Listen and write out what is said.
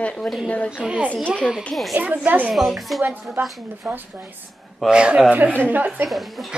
Would have never convinced him to kill the king. It's Macbeth's fault because he went to the battle in the first place. Well, Not to go.